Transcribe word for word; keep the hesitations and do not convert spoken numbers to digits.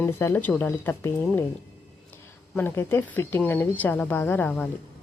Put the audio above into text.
రెండు సార్లు చూడాలి, తప్పేం లేదు. మనకైతే ఫిట్టింగ్ అనేది చాలా బాగా రావాలి.